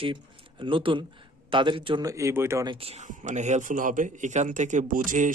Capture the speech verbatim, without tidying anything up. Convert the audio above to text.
নতুন, তাদের জন্য এই বইটা অনেক মানে হেল্পফুল হবে। এখান থেকে বুঝে।